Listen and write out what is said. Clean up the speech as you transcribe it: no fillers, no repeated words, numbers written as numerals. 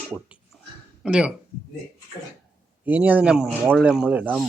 കൊട്ടി. അതെയോ? ഇനി അതിന്റെ മുകളിൽ നമ്മൾ ഇടാൻ.